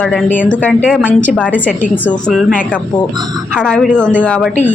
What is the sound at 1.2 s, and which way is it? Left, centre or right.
A woman's voice, centre.